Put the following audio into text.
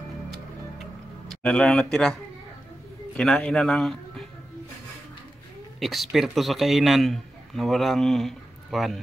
Na lang natira. Kinain na ng eksperto sa kainan na walang kwan.